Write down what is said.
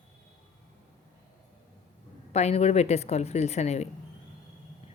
పైన కూడా పెట్టేసుకోవాలి ఫ్రిల్స్ అనేవి.